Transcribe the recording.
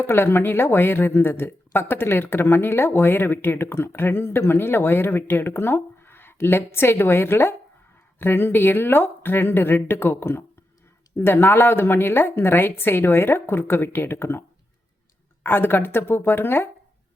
Colour மணியில் wire இருந்தது. பக்கத்தில் இருக்கிற மணியில் ஒயரை விட்டு எடுக்கணும். ரெண்டு மணியில் ஒயரை விட்டு எடுக்கணும். Left side ஒயரில் 2 yellow 2 red கோக்கணும். இந்த நாலாவது மணியில் இந்த ரைட் சைடு ஒயரை குறுக்க விட்டு எடுக்கணும். அதுக்கு அடுத்த பூ பாருங்கள்.